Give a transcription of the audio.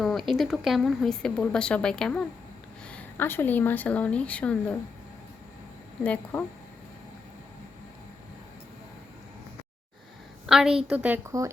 তো এই দুটো কেমন হয়েছে বলবা সবাই কেমন? আসলে এই মাশাআল্লাহ অনেক সুন্দর, দেখো। আর এই তো দেখো।